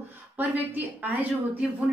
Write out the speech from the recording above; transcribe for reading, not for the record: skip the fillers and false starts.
पर व्यक्ति आय जो होती है वो।